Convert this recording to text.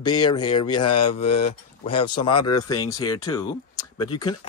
Beer here, we have some other things here too, but you can.